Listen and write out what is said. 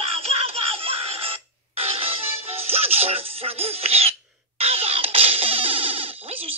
That sounds funny. Boys are